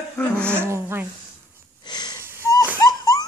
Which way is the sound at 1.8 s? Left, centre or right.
Left.